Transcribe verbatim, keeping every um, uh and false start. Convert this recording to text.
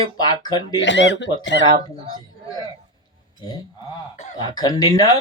પાખંડી નર પથરા પૂજે. હે, પાખંડી નર.